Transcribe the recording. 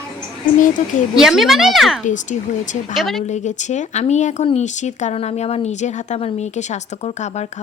মেয়ে তো খেয়ে বলছিল, মা, খুব টেস্টি হয়েছে, ভালো লেগেছে। আমি এখন নিশ্চিত, কারণ আমি আমার নিজের হাতে আমার মেয়েকে স্বাস্থ্যকর খাবার।